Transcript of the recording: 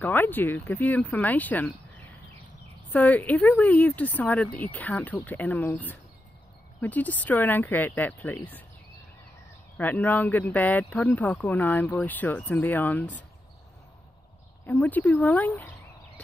Guide you, give you information. So everywhere you've decided that you can't talk to animals, would you destroy and uncreate that, please? Right and wrong, good and bad, POD and POC, all nine, boys, shorts and beyonds. And would you be willing to